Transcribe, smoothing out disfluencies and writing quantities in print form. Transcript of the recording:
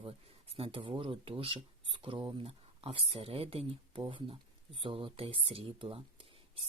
Знадвору дуже скромна, а всередині повна золота й срібла.